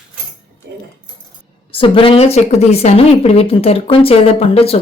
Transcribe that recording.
శుభ్రంగా చెక్కు తీసాను. ఇప్పుడు వీటిని తరుక్కొని చేదే పండు.